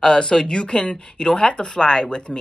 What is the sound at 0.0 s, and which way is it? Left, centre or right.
Speech, left.